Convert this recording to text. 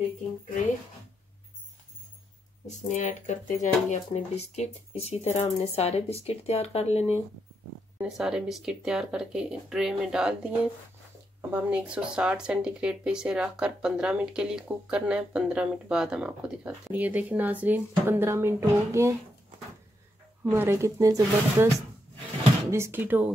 Baking tray, इसमें add करते जाएंगे अपने बिस्किट। इसी तरह हमने सारे बिस्किट तैयार कर लेने हैं। हमने सारे बिस्किट तैयार करके ट्रे में डाल दिए। अब हमने 160 सेंटीग्रेड पे इसे रख कर 15 मिनट के लिए कुक करना है। 15 मिनट बाद हम आपको दिखाते हैं। ये देखिए नाज़रीन, 15 मिनट हो गए हैं, हमारे कितने ज़बरदस्त बिस्किट हो।